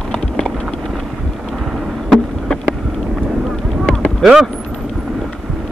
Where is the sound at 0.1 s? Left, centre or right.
Centre.